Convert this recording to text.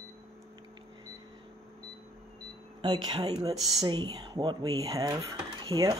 Okay, let's see what we have here.